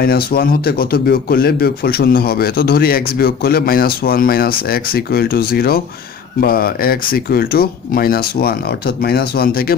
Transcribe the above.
-1 হতে কত বিয়োগ করলে বিয়োগফল শূন্য হবে? তো ধরি এক্স বিয়োগ করলে -1 minus x equal to 0 বা x equal to -1, অর্থাৎ -1 থেকে।